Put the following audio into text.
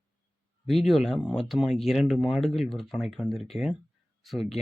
வீடியோவில் மொத்தமாக 2 மாடுகள் விற்பனைக்கு வந்திருக்கு. ஸோ.